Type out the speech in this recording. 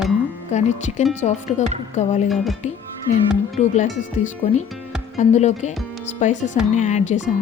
కానీ చికెన్ సాఫ్ట్గా కుక్ అవ్వాలి కాబట్టి నేను 2 గ్లాసెస్ తీసుకొని అందులోకే స్పైసెస్ అన్నీ యాడ్ చేశాను.